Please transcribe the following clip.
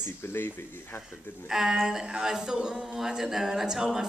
You believe it, it happened, didn't it? And I thought, oh, I don't know. And I told my